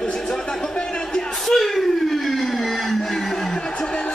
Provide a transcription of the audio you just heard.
Sì!